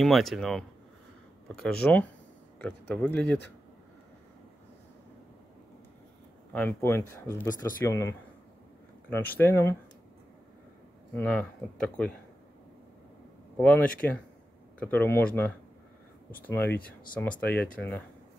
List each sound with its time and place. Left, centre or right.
0.0 s speech: centre
6.5 s speech: centre
11.1 s speech: centre
13.6 s speech: centre